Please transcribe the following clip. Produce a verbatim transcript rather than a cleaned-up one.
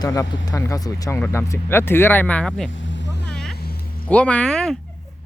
ต้อนรับทุกท่านเข้าสู่ช่องรถดำซิ่งแล้วถืออะไรมาครับเนี่ย กลัวหมา กลัวหมา